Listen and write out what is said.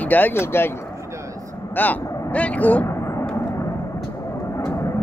She does or doesn't? She does. Ah, that's cool.